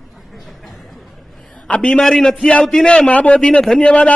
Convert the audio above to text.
આ બીમારી નથી આવતી ને મહાબોધિને ધન્યવાદ.